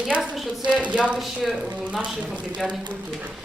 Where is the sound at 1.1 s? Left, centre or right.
Centre.